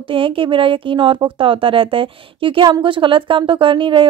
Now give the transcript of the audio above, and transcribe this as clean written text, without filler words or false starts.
हैं कि मेरा यकीन और पुख्ता होता रहता है, क्योंकि हम कुछ गलत काम तो कर नहीं रहे।